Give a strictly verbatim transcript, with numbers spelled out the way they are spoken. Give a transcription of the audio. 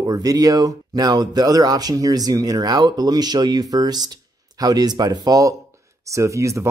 or video. Now, the other option here is zoom in or out, but let me show you first how it is by default. So if you use the